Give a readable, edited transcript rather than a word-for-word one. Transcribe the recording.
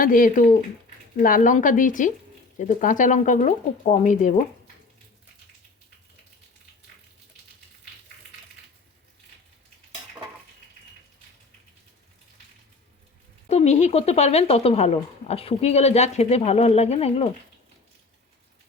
যেহেতু লাল লঙ্কা দিয়েছি সেহেতু কাঁচা লঙ্কাগুলো খুব কমই দেব। তো মিহি করতে পারবেন তত ভালো, আর শুকিয়ে গেলে যা খেতে ভালো লাগে না এগুলো।